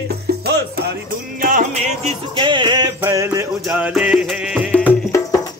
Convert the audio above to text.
हो सारी दुनिया में जिसके फैले उजाले हैं।